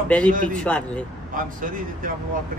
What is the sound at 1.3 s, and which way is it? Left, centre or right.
Speech, right.